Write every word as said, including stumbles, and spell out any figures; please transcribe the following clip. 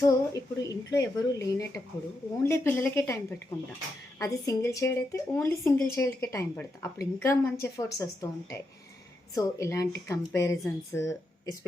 So ఇప్పుడు ఇంట్లో ఎవరూ లేనేటప్పుడు ఓన్లీ పిల్లలకే టైం పెట్టుకుంటాం. అది సింగిల్ చైల్డ్ అయితే ఓన్లీ సింగిల్ చైల్డ్కే టైం పెడతాం. అప్పుడు ఇంకా మంచి ఎఫర్ట్స్ వస్తూ ఉంటాయి. సో ఇలాంటి కంపారిజన్స్.